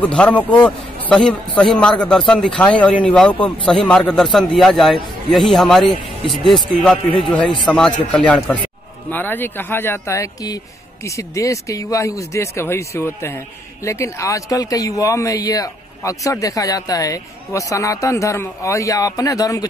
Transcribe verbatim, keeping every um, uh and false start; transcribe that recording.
धर्म को सही सही मार्गदर्शन दिखाएं और इन युवाओं को सही मार्गदर्शन दिया जाए। यही हमारी इस देश की युवा पीढ़ी जो है इस समाज के कल्याण कर सकती। महाराज जी, कहा जाता है कि किसी देश के युवा ही उस देश के भविष्य होते हैं, लेकिन आजकल के युवाओं में ये अक्सर देखा जाता है वह सनातन धर्म और या अपने धर्म को।